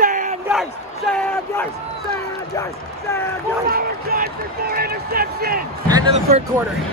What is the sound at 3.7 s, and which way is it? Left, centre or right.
Speech, right.